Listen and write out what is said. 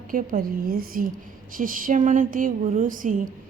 परियेसी. शिष्य म्हणती गुरूसी.